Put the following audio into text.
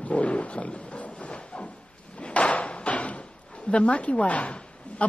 こういう感じです。 The makiwara, a